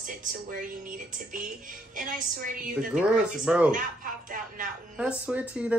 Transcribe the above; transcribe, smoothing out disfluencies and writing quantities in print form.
It to where you need it to be. And I swear to you that the girls, bro, not popped out, not I swear to you that.